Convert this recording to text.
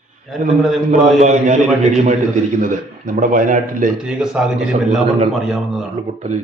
ഞാൻ നിങ്ങളുടെ മുമ്പാകെ ഞാനൊരു വീഡിയോയുമായിട്ട് എത്തിയിരിക്കുന്നത് നമ്മുടെ വയനാട്ടിലെ പ്രത്യേക സാഹചര്യം എല്ലാവർക്കും അറിയാവുന്നതാണ്. ഉരുൾപൊട്ടലിൽ.